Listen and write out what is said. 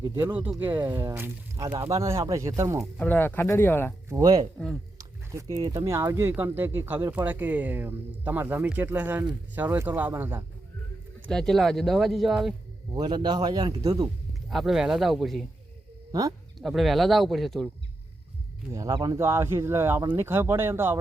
કીધેલું હતું કે આજ આબાના છે આપણે ખેતરમાં. આપણા ખાડડિયાવાળા. હોય. તે કે તમે આવજો ઈ કણ, તે કે ખબર પડે કે તમારે જમીન કેટલે છે ને સર્વે કરવા આવવાના હતા. ત્યાં કેટલા વાગે? 10 વાગે જવા આવે? હોય, એટલે 10 વાગ્યાને કીધું તું. આપણે વહેલા જ આવવું પડશે. હા. આપણે વહેલા જ આવવું પડશે થોડું. વહેલા પણ તો આવશે એટલે આપણને નહીં ખબર પડે એમ તો.